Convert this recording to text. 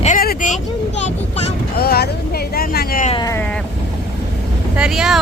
என்ன ரித்திக்? ஓ, அதுவும் சரிதான். நாங்கள் சரியா.